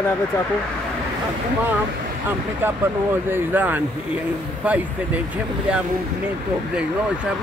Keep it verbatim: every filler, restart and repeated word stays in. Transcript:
Aveți acum? Acum am, am plecat pe nouăzeci de ani. În paisprezece decembrie am împlinit optzeci și nouă și am